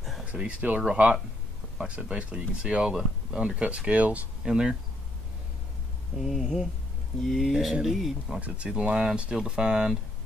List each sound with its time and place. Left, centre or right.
0.2 s speech: right
4.5 s speech: centre
6.1 s speech: centre
8.4 s speech: right